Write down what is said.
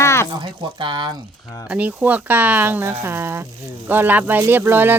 เอาให้ครัวกลาง ครับ อันนี้ครัวกลางนะคะ ก็รับไว้เรียบร้อยแล้ว